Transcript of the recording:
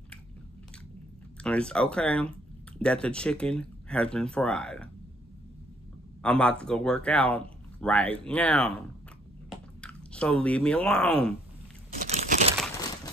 And it's okay that the chicken has been fried. I'm about to go work out right now. So leave me alone.